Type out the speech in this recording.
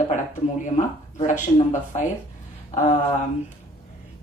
படத்து மூலியமா, production number 5.